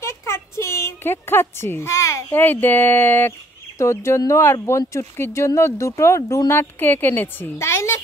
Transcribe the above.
Cake খাচ্ছি। Cake খাচ্ছিস? হ্যাঁ। এই দেখ, তোর জন্য আর বোন চুটকির জন্য দুটো ডোনাট কেক এনেছি। তাই না?